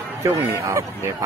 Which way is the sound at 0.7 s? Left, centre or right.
Right.